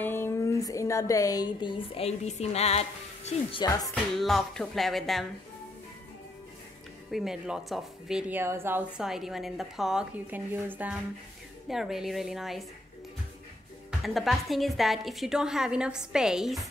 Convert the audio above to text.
In a day, these ABC mat. She just loved to play with them. We made lots of videos outside, even in the park you can use them. They're really, really nice. And the best thing is that if you don't have enough space,